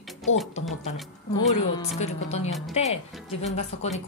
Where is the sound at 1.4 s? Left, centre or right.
Centre.